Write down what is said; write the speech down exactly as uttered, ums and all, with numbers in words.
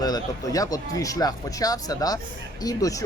Тобто, як от твій шлях почався, да, і до чого.